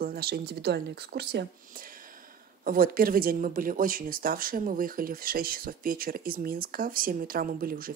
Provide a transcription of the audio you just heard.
Была наша индивидуальная экскурсия. Вот, первый день мы были очень уставшие, мы выехали в 6 часов вечера из Минска, в 7 утра мы были уже.